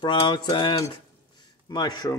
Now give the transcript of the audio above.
Sprouts and mushroom.